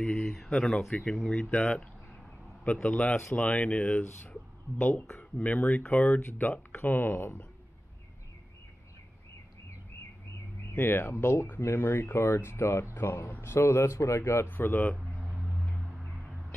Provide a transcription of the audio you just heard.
I don't know if you can read that, but the last line is bulkmemorycards.com. Yeah, bulkmemorycards.com. So that's what I got for the